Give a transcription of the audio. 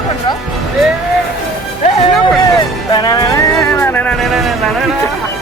பண்றா?